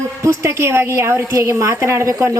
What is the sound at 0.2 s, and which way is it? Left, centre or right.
A woman's voice, right.